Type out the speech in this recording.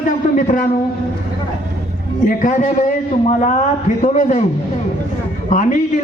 सांगतो मित्रांनो, एखाद्या वेळेस तुम्हाला फितवलं जाईल. आम्ही.